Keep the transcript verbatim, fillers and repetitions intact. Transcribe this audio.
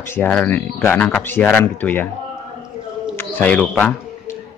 Siaran, nggak nangkap siaran gitu ya. Saya lupa.